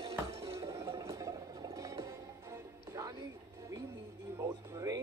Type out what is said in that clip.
Johnny, we need the most.